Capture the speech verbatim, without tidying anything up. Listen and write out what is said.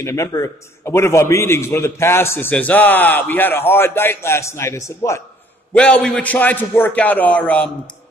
And I remember at one of our meetings, one of the pastors says, ah, we had a hard night last night. I said, what? Well, we were trying to work out our, um,